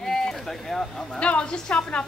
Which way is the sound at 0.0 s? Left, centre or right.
Centre.